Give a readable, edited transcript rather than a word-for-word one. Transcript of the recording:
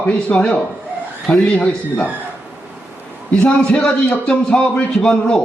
베이스하여 관리하겠습니다. 이상 세 가지 역점 사업을 기반으로.